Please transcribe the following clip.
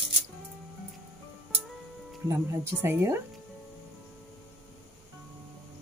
Ulam raja saya.